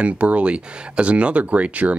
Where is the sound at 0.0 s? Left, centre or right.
Right.